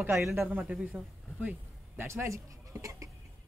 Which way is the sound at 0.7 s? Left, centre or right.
Right.